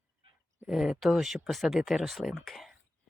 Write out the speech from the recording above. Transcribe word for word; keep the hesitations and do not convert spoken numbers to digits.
е, того, щоб посадити рослинки.